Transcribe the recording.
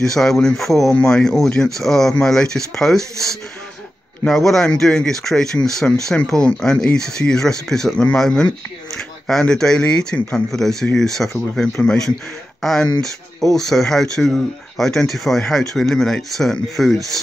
I will inform my audience of my latest posts. Now, what I'm doing is creating some simple and easy to use recipes at the moment, and a daily eating plan for those of you who suffer with inflammation, and also how to identify how to eliminate certain foods.